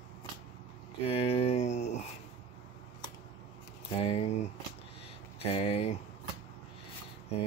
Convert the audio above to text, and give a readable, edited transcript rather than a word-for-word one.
Okay. Okay. Okay.